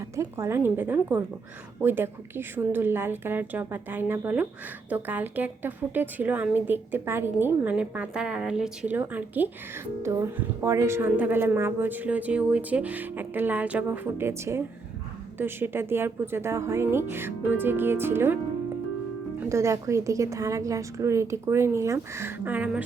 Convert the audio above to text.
সাথে কলা নিবেদন করব। ওই দেখো কি সুন্দর লাল কালার জবা, তাই না বলো? তো কালকে একটা ফুটেছিল, আমি দেখতে পারিনি, মানে পাতার আড়ালে ছিল আর কি। তো পরে সন্ধ্যাবেলা মা বলছিল যে ওই যে একটা লাল জবা ফুটেছে, তো সেটা দিয়ে আর পুজো দেওয়া হয়নি, মজে গিয়েছিল। তো দেখো এদিকে থালা গ্লাসগুলো রেডি করে নিলাম। আর আমার